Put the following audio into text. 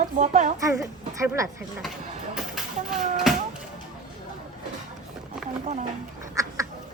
뭐 할까요? 잘 골라, 잘 골라. 짜잔. 아, 이거랑.